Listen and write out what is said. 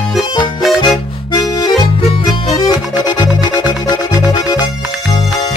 (no speech)